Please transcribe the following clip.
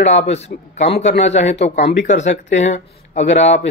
आप इस कम करना चाहें तो कम भी कर सकते हैं। अगर आप।